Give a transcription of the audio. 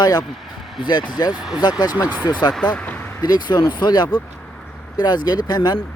Yapıp düzelteceğiz. Uzaklaşmak istiyorsak da direksiyonu sol yapıp biraz gelip hemen.